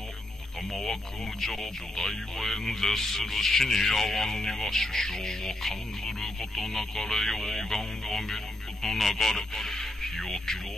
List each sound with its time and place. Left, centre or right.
1.4 s speech: centre